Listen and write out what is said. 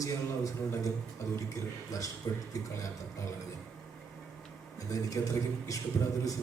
ചെയ്യാനുള്ള അവസരം ഉണ്ടെങ്കിൽ അതൊരിക്കലും നഷ്ടപ്പെടുത്തി കളയാത്ത ആളാണ് ഞാൻ. എന്നാൽ എനിക്കത്രയ്ക്കും ഇഷ്ടപ്പെടാത്തൊരു.